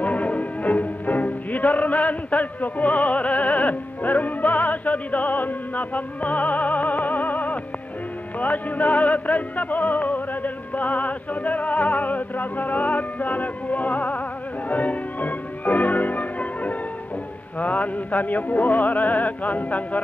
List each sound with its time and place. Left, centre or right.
0.0 s music: left